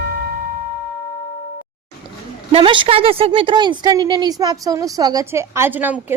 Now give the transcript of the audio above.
નમસ્કાર દર્શક મિત્રો, ઇન્સ્ટન્ટ ઇન્ડિયા ન્યૂઝમાં આપ સૌનું સ્વાગત છે. આજના મુખ્ય